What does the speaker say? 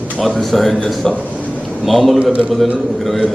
ఆర్థిక సహాయం చేస్తాం. మామూలుగా దెబ్బతిన్న ఒక 25.